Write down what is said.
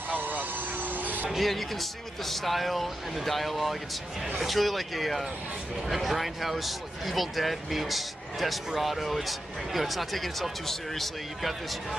Power up. Yeah, and you can see with the style and the dialogue, it's really like a grindhouse, like Evil Dead meets Desperado. It's, you know, it's not taking itself too seriously. You've got this